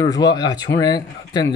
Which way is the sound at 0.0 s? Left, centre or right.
Centre.